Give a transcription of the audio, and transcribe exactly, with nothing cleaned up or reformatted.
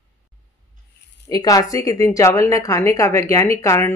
एकादशी के दिन चावल न खाने का वैज्ञानिक कारण।